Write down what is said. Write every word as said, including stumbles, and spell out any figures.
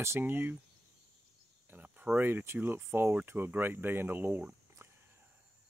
Blessing you, and I pray that you look forward to a great day in the Lord.